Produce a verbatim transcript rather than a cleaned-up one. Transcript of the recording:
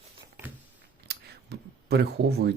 Переховують.